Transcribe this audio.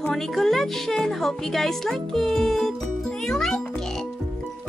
Pony collection. Hope you guys like it. We like it.